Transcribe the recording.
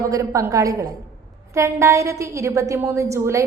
അധ്യാപകരും പങ്കാളികളായി. 2023 ജൂലൈ.